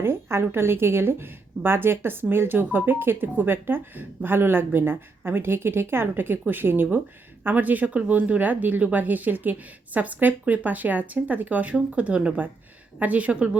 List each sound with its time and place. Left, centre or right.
0.0 s speech: right; by 13.6 s centre